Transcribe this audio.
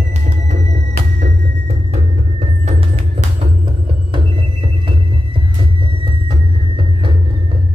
(no speech)